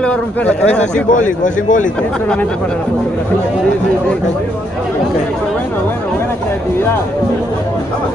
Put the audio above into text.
Eso es simbólico, es simbólico. Es solamente para la fotografía. Sí. Okay. Bueno, buena creatividad.